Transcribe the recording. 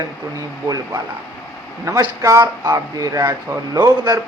જંતુની બોલબાલા. નમસ્કાર, આપ જોઈ રહ્યા છો લોક.